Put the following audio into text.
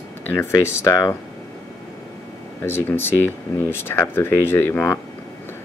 Interface style, as you can see, and you just tap the page that you want.